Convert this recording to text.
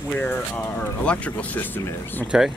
Where our electrical system is. Okay.